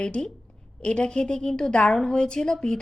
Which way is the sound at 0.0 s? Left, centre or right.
Left.